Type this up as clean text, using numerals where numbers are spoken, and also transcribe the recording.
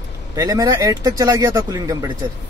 पहले मेरा 8 तक चला गया था कूलिंग टेम्परेचर।